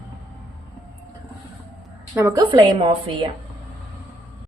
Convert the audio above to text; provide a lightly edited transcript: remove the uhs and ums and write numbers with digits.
നമുക്ക് flame off ചെയ്യാം.